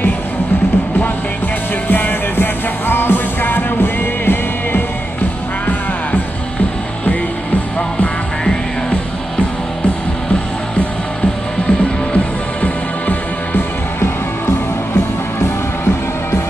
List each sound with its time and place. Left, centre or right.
1.9 s music: left
13.5 s music: left